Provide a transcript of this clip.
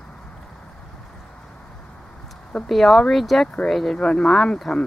It'll be all redecorated when Mom comes.